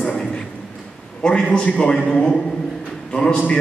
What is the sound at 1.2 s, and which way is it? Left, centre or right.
A man's voice, centre.